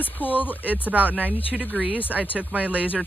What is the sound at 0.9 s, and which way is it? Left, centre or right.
Speech, right.